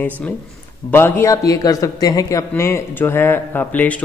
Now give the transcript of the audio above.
इसमें। बाकी आप ये कर सकते हैं कि अपने जो है प्ले स्टोर।